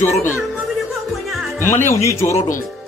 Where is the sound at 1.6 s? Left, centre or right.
Left.